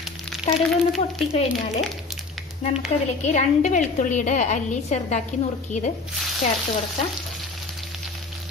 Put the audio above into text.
കടുകൊന്ന് പൊട്ടിക്കഴിഞ്ഞാൽ നമുക്കതിലേക്ക് 2 വെളുത്തുള്ളിയുടെ അല്ലി ചെറുതാക്കി നുറുക്കിയത് ചേർത്ത് കൊടുക്കാം.